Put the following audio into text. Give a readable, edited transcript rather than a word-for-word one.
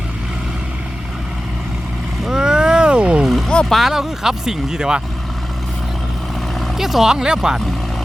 เออโอ้ปลาเราคือขับสิ่งดีแต่ว่า เกียร์สองแล้วป่านนี้